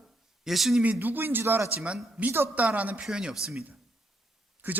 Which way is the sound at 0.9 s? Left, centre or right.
Right.